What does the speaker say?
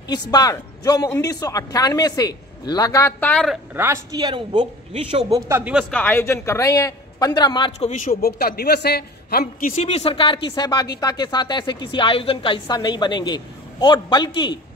इस बार जो हम 1998 से लगातार राष्ट्रीय विश्व उपभोक्ता दिवस का आयोजन कर रहे हैं, 15 मार्च को विश्व उपभोक्ता दिवस है। हम किसी भी सरकार की सहभागिता के साथ ऐसे किसी आयोजन का हिस्सा नहीं बनेंगे और बल्कि।